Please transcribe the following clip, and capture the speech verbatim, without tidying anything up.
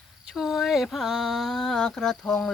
ช่วยพากระทง